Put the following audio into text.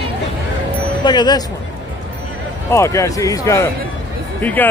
Look at this one. Oh, guys, he's got.